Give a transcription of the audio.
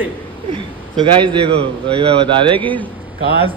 तो गाइस देखो, वही मैं बता रहे कि कहाँ।